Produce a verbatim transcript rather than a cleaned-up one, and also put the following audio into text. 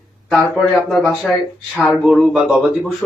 তারপরে আপনার বাসায় ষাঁড় গরু বা গবাদি পশু।